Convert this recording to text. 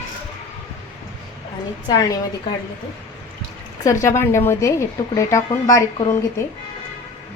आणि चाळणीमध्ये काढले ते. मिक्सरच्या भांड्यामध्ये हे तुकडे टाकून बारीक करून घेते.